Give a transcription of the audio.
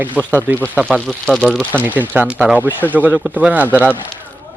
1 বস্তা, 2 বস্তা, 5 বস্তা, 10 বস্তা নিতে চান তারা অবশ্যই যোগাযোগ করতে পারেন। আর যারা